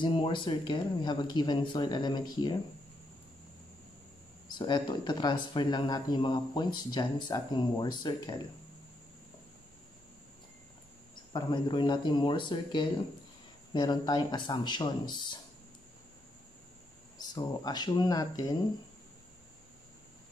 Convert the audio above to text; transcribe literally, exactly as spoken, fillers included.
Using Mohr circle, we have a given soil element here. So, eto, itatransfer lang natin yung mga points dyan sa ating Mohr circle. So, para ma-draw natin Mohr circle, meron tayong assumptions. So, assume natin